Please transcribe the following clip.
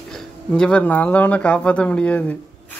இங்கே பேர் நல்லவனை காப்பாற்ற முடியாது.